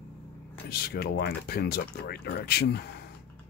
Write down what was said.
I just got to line the pins up the right direction.